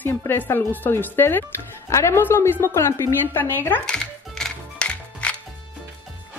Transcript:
Siempre es al gusto de ustedes. Haremos lo mismo con la pimienta negra.